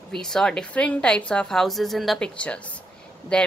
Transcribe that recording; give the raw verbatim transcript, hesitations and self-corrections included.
We saw different types of houses in the pictures. There